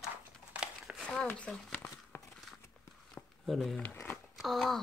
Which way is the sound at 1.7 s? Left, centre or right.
Centre.